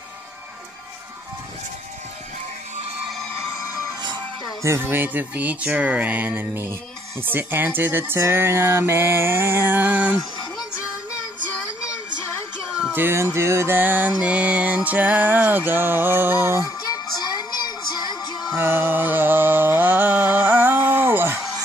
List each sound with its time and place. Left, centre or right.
4.6 s music: right
6.5 s music: right
12.9 s music: right
13.7 s music: right
16.6 s music: left
18.6 s music: right